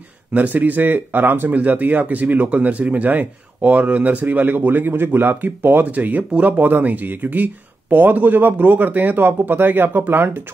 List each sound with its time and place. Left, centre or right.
0.3 s speech: right